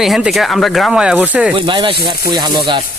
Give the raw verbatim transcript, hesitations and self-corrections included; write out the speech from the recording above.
এখান থেকে আমরা গ্রাম হয়ে পড়ছে। কই মাই মাসি ঘাট, কই হালুয়াঘাট।